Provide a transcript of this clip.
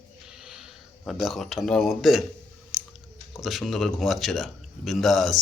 আর দেখো ঠান্ডার মধ্যে কত সুন্দর করে ঘুমাচ্ছে এরা, বিন্দাস।